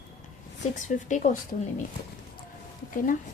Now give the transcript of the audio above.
650కి వస్తుంది మీకు, ఓకేనా?